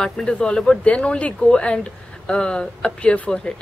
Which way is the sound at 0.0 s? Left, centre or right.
Centre.